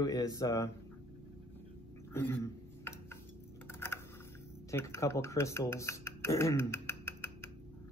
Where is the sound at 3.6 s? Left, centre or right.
Centre.